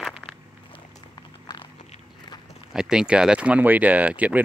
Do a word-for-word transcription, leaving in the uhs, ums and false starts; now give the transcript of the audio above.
I think uh, that's one way to get rid.